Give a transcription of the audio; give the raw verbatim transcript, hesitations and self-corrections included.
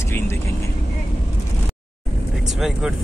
Screen देखेंगे। It's very good.